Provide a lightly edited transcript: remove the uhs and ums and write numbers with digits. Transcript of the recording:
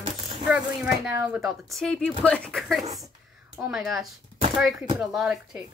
I'm struggling right now with all the tape you put, Chris. Oh my gosh. Sorry, Cree put a lot of tape.